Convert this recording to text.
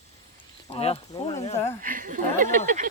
Pub li ntawd.